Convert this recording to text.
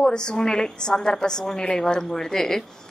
ஒரு சூழ்நிலை, சந்தர்ப்ப சூழ்நிலை வரும் பொழுது.